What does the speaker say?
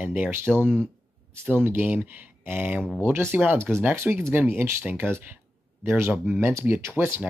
And they are still in the game. And we'll just see what happens, because next week is going to be interesting, because there's meant to be a twist.